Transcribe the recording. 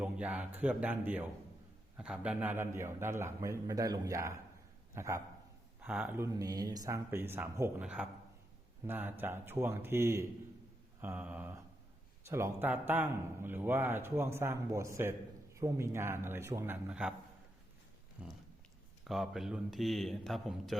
ลงยาเคลือบด้านเดียว นะครับ ด้านหน้าด้านเดียว ด้านหลังไม่ได้ลงยา นะครับ พระรุ่นนี้สร้างปี 36 นะครับ น่าจะช่วงที่ ฉลองตาตั้งหรือว่าช่วงสร้างโบสถ์เสร็จช่วงมีงานอะไรช่วงนั้นนะครับ ก็เป็นรุ่นที่ถ้าผมเจอ